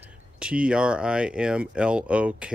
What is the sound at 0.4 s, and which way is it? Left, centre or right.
Speech, centre.